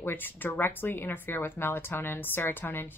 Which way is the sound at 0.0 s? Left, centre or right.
Left.